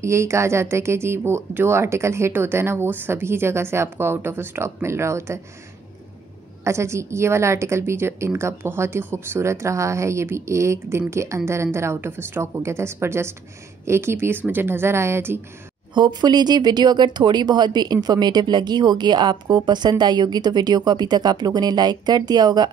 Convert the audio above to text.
यही कहा जाता है कि जी वो जो आर्टिकल हिट होता है ना, वो सभी जगह से आपको out of stock मिल रहा होता है। अच्छा जी, ये वाला आर्टिकल भी जो इनका बहुत ही खूबसूरत रहा है, ये भी एक दिन के अंदर अंदर out of stock हो गया था। इस पर जस्ट एक ही पीस मुझे नज़र आया जी। होपफुली जी वीडियो अगर थोड़ी बहुत भी इंफॉर्मेटिव लगी होगी, आपको पसंद आई होगी, तो वीडियो को अभी तक आप लोगों ने लाइक कर दिया होगा।